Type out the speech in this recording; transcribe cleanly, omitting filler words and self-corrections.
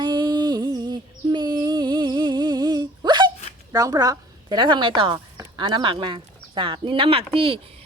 มี ว้ายร้องเพราะเสร็จแล้วทำไงต่อเอาน้ำหมักมาสาดนี่น้ำหมักที่